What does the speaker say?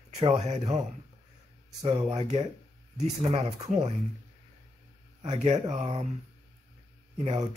Trailhead Home. So I get decent amount of cooling. I get, you know,